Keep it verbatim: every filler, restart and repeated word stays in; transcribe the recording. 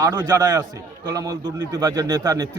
আরও যারা আছে তৃণমূল দুর্নীতিবাজের নেতা নেত্রী।